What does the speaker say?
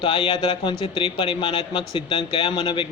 તો આ યાદ રાખવાનું છે, ત્રિપરિમાણાત્મક સિદ્ધાંત કયા મનોવૈજ્ઞાનિક?